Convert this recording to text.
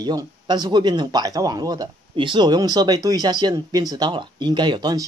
用，但是会变成百兆网络的。于是我用设备对一下线，便知道了，应该有断。